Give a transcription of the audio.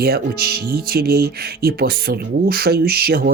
Учителей и послушающаго.